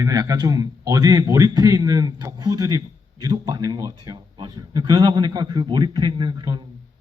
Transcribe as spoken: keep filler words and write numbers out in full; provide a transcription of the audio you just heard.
약간 좀 어디에 몰입해 있는 덕후들이 유독 많은 것 같아요. 맞아요. 그러다 보니까 그 몰입해 있는 그런.